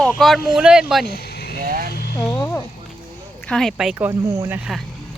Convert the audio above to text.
ก่อนหมูเลยบ่นี่ แม่น โอ้เขาให้ไปก่อนหมูนะคะ